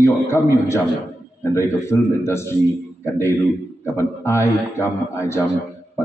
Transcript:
Ïoh kam ïoh jam, hynrei ka film industry kan dei ruh kaban ai kam ai jam.